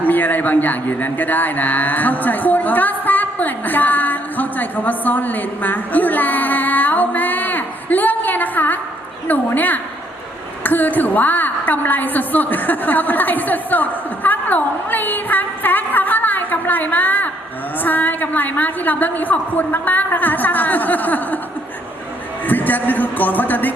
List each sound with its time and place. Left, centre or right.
0.0 s a man's voice: left
22.4 s a man's voice: left